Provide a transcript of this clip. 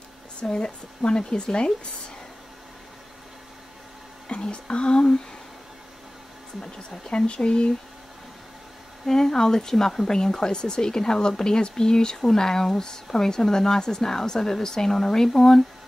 So that's one of his legs and his arm, as much as I can show you. There, I'll lift him up and bring him closer so you can have a look, but he has beautiful nails, probably some of the nicest nails I've ever seen on a reborn.